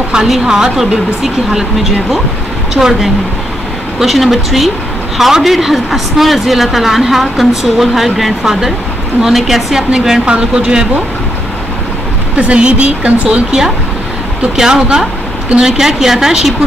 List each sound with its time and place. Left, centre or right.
0.1 s a woman's voice: centre
12.4 s a woman's voice: right
14.5 s speech: centre